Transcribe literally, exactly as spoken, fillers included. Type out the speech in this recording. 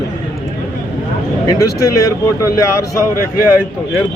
Industrial ಏರ್ಪೋರ್ಟಲ್ಲಿ ಆರು ಸಾವಿರ ಎಕರೆ ಆಯಿತು. ಏರ್ಪೋರ್ಟ್.